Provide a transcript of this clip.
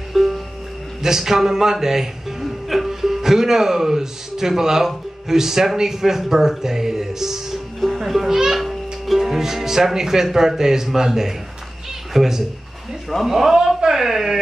This coming Monday, who knows, Tupelo, whose 75th birthday it is? Whose 75th birthday is Monday? Who is it? Trump.